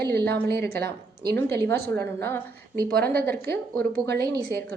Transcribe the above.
இல்லாமலே இருக்கலாம். இன்னும் தெளிவாக சொல்லணும்னா, நீ பிறந்ததற்கு ஒரு புகழை நீ சேர்க்கணும்.